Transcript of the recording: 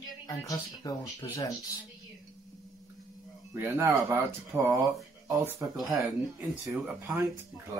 And Classic Films presents. We are now about to pour Old Speckled Hen into a pint glass.